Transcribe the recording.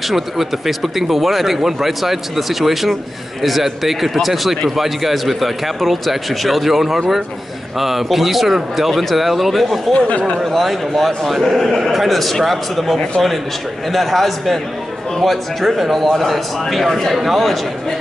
With the Facebook thing, but I think one bright side to the situation is that they could potentially provide you guys with capital to actually build your own hardware. Can you sort of delve into that a little bit? Well, before we were relying a lot on kind of the scraps of the mobile phone industry, and that has been what's driven a lot of this VR technology.